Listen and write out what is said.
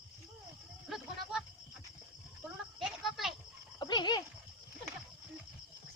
Lu tuh ako ah. Tulo na. Dili ko play. Abli eh.